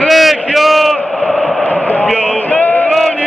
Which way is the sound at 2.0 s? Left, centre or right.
Left.